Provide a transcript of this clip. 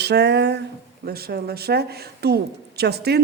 Лише ту частину.